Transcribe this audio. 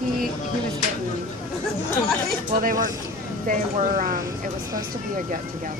He was getting, well, they were, it was supposed to be a get together.